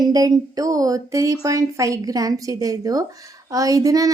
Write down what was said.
Pendant 3.5 grams ಇದೆ ಇದು. ಇದನ್ನು.